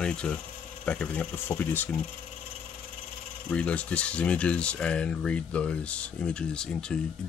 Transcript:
I need to back everything up to floppy disk and read those disks as images and read those images into